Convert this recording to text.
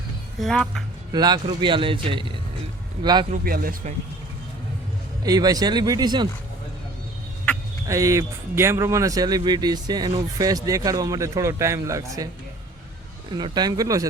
લાખ. લાખ રૂપિયા લે છે, લાખ રૂપિયા લે છે ભાઈ. એ ભાઈ સેલિબ્રિટી છે ને, એ ગેમ રમવાના સેલિબ્રિટીઝ છે. એનું ફેસ દેખાડવા માટે થોડો ટાઈમ લાગશે. એનો ટાઈમ કેટલો છે?